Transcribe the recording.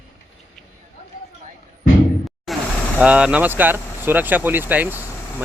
नमस्कार, सुरक्षा police times.